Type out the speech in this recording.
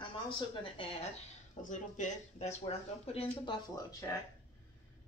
I'm also going to add a little bit, that's where I'm going to put in the buffalo check.